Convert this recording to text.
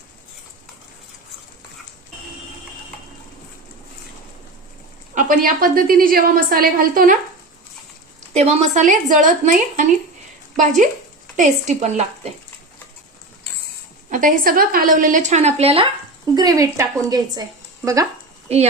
आपण या पद्धतीने जेव्हा मसाले घालतो ना तेव्हा मसाले जळत नाही आणि भाजी टेस्टी पण लागते. आता हे सगळं कालवलेलं छान आपल्याला ग्रेव्हीत टाकून घ्यायचंय. बघा.